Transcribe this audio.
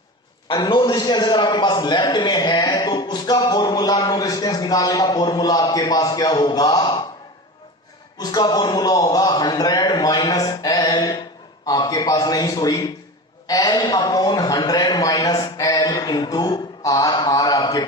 Unknown resistance अगर आपके पास left में है तो उसका formula, unknown resistance निकालने का फॉर्मूला आपके पास क्या होगा? उसका फॉर्मूला होगा 100 माइनस एल आपके पास नहीं, sorry, L upon 100 minus L into R, R आपके।